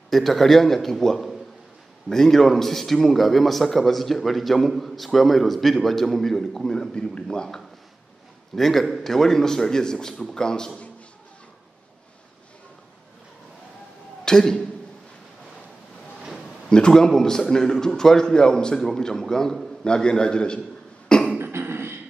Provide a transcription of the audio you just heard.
Ettaka lyanyagibwa, nayingira wano mu system nga ab'e Masaka balijjamu square miles 2, bajjamu miliyoni 12 buli mwaka, naye nga tewali noso yali ezze ku Supreme Council, teri. Ne tugamba twali tuli awo, omusajja bamuyita Muganga n'agenda agira ki.